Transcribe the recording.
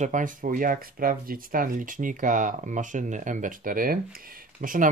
Państwu, jak sprawdzić stan licznika maszyny MB4. Maszyna